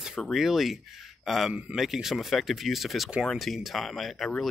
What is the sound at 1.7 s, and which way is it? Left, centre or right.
Speech, centre.